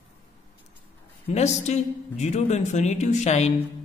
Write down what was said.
Next, 0 to infinity sine.